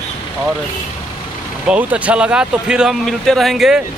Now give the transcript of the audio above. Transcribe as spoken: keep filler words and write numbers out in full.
और बहुत अच्छा लगा। तो फिर हम मिलते रहेंगे।